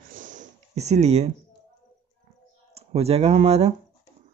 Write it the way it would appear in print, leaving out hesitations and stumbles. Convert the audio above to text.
इसीलिए हो जाएगा हमारा।